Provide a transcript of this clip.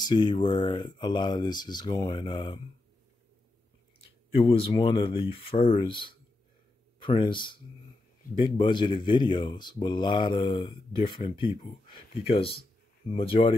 See where a lot of this is going. It was one of the first Prince big budgeted videos with a lot of different people, because majority